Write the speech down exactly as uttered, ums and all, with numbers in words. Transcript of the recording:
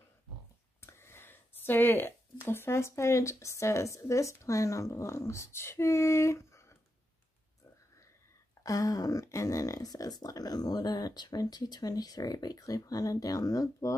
So the first page says this planner belongs to, um, and then it says Lime and Water twenty twenty-three weekly planner down the block.